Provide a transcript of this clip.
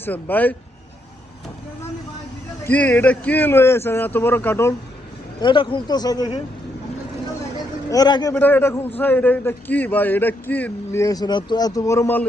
ভাই কি এটা কি লয়ে এসেছেন এত বড় কার্টুন? এটা খুলতেছে দেখি। এর আগে বেটা এটা খুলতেছে, এটা এটা কি ভাই, এটা কি নিয়ে এসেছেন এত এত বড় মাল?